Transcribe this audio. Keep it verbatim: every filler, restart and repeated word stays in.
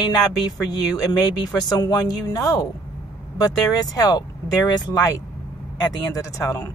Not be for you. It may be for someone you know, but there is help. There is light at the end of the tunnel.